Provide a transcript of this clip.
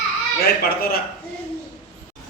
పడతారా.